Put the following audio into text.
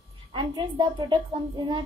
And friends, the product comes in a